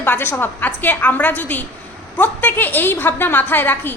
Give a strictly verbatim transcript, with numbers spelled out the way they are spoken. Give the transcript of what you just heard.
বাজে স্বভাব। আজকে আমরা যদি প্রত্যেকে এই ভাবনা মাথায় রাখি।